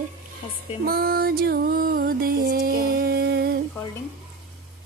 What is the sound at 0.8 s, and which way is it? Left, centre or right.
Music, right.